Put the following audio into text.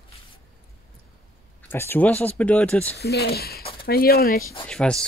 Weißt du, was das bedeutet? Nee, weiß ich auch nicht. Ich weiß.